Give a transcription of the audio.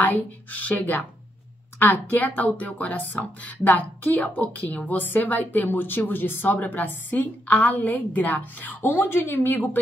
Chegar. Aquieta o teu coração. Daqui a pouquinho você vai ter motivos de sobra para se alegrar. Onde o inimigo